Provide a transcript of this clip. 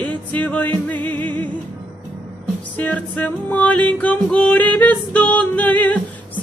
Дети войны, в сердце маленьком горе бездонное.